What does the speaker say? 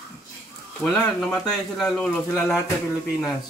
Wala, namatay sila lolo, sila lahat sa Pilipinas.